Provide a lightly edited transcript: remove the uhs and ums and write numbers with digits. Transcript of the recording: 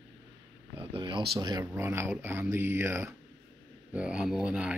That I also have run out on the lanai.